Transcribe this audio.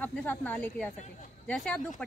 अपने साथ ना लेके जा सके। जैसे आप दुपट्टा।